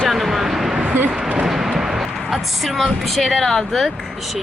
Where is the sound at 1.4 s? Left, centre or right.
Centre.